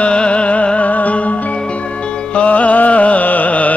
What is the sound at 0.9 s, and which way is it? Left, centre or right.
Music, left.